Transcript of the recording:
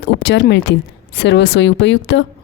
उपचार मिळतील. सर्व सोयी उपयुक्त.